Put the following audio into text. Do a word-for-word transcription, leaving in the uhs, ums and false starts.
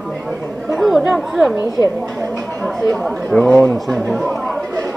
可是我这样吃很明显，你吃一口。不用，你吃你吃。